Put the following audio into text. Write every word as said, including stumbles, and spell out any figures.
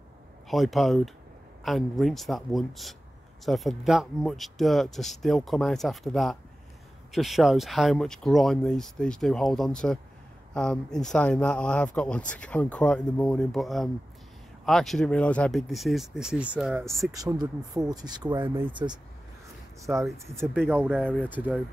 hypoed and rinsed that once. So for that much dirt to still come out after that just shows how much grime these, these do hold on to. Um, in saying that, I have got one to go and quote in the morning, but um, I actually didn't realise how big this is. This is uh, six hundred and forty square metres. So it's, it's a big old area to do.